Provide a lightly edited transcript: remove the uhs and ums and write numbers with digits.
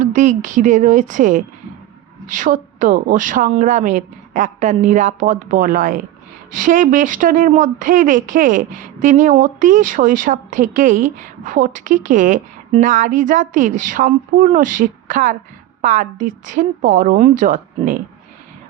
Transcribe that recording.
চতুর্দিক ঘিরে রয়েছে সত্য ও সংগ্রামের একটা নিরাপদ বলয়। সেই বেষ্টনীর মধ্যেই রেখে তিনি অতি শৈশব থেকেই ফটকিকে নারী জাতির সম্পূর্ণ শিক্ষার পাঠ দিচ্ছেন পরম যত্নে।